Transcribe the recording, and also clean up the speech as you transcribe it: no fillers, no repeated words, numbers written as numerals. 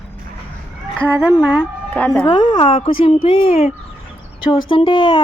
కాదమ్మా. కాదా? ఇదిగో ఆకు చింపి చూస్తుంటే.